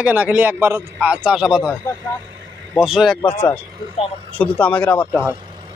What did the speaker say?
না খালি একবার চাষাবাদ হয়, বছরে একবার চাষ, শুধু তামাকের আবাদটা হয়।